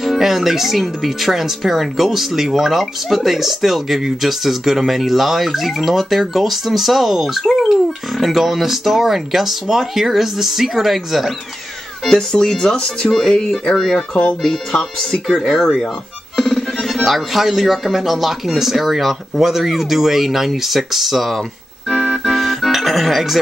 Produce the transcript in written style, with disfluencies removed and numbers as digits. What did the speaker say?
And they seem to be transparent ghostly one-ups, but they still give you just as good a many lives, even though they're ghosts themselves. Woo! And go in the store, and guess what? Here is the secret exit. This leads us to a area called the Top Secret Area. I highly recommend unlocking this area, whether you do a 96 exit